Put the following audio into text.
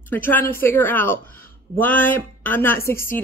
They're trying to figure out why I'm not succeeding.